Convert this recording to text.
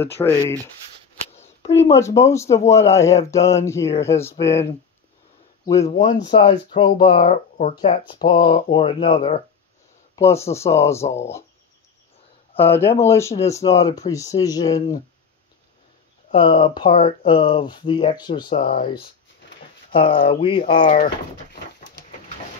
Trade. Pretty much most of what I have done here has been with one size crowbar or cat's paw or another, plus the Sawzall. Demolition is not a precision part of the exercise. We are